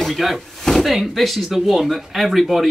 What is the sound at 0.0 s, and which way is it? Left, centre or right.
Speech, centre.